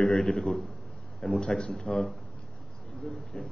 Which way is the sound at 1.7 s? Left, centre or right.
Centre.